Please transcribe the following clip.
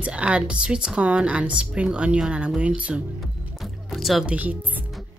To add sweet corn and spring onion, and I'm going to put off the heat.